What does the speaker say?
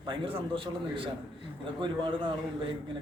ഭയങ്കര സന്തോഷമുള്ള നിമിഷമാണ്. ഇതൊക്കെ ഒരുപാട് നാൾ മുമ്പേ ഇങ്ങനെ.